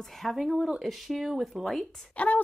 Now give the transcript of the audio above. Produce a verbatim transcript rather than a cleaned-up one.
Was having a little issue with light, and I will